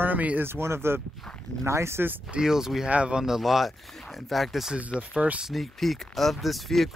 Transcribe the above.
Front of me is one of the nicest deals we have on the lot. In fact, this is the first sneak peek of this vehicle.